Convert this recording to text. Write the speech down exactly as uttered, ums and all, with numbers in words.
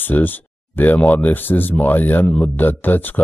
Siz bemorliksiz muayyan muddatda.